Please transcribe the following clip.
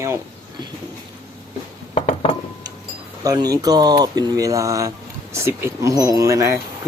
ตอนนี้ก็เป็นเวลา 11 โมงแล้วนะ